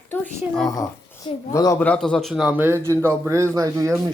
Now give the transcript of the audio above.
Tu się Aha. nagrywa. No dobra, to zaczynamy. Dzień dobry, znajdujemy